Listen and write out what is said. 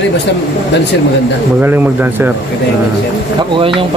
Basta dancer maganda. Magaling mag-dancer. Kaya dancer. Ako kanyang.